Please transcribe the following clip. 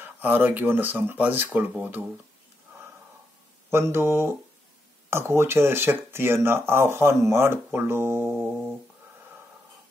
ಆರೋಗ್ಯವನ್ನು ಸಂಪಾದಿಸಿಕೊಳ್ಬೋದು. ಒಂದು ಅಗೋಚರ ಶಕ್ತಿಯನ್ನು ಆಹ್ವಾನ ಮಾಡಿಕೊಳ್ಳೋ.